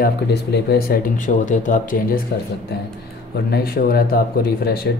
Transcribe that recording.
आपके डिस्प्ले पे setting show होते हैं तो आप चेंजेस कर सकते हैं, और नहीं शो हो रहा है तो आपको रिफ्रेश रेट।